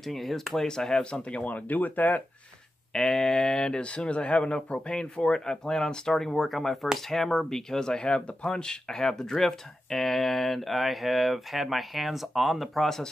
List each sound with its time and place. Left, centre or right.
0.0 s speech: centre
0.7 s speech: centre
1.3 s speech: left
2.9 s speech: centre
4.9 s speech: centre
12.8 s speech: centre